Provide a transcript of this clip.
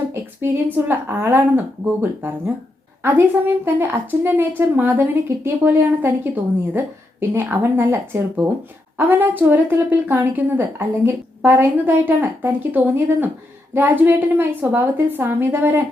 Experience ഉള്ള ആളാണെന്നും ഗോകുൽ പറഞ്ഞു. അതേസമയം തന്റെ അച്ഛന്റെ നേച്ചർ മാധവിന് കിട്ടിയ പോലെയാണ് തനിക്ക് തോന്നിയത്. പിന്നെ അവൻ നല്ല ചെറുപ്പവും അവൻ ആ ചോരത്തിളപ്പിൽ കാണിക്കുന്നത് അല്ലെങ്കിൽ പറയുന്നതായിട്ടാണ് തനിക്ക് തോന്നിയതെന്നും രാജുവേട്ടനുമായി സ്വഭാവത്തിൽ സാമ്യത വരാൻ